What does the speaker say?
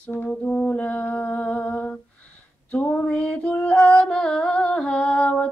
السدولا. تميت الأناها.